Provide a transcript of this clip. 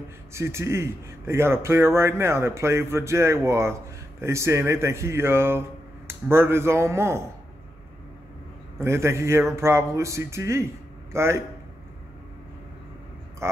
CTE. They got a player right now that played for the Jaguars. They saying they think he murdered his own mom. And they think he having problems with CTE. Like,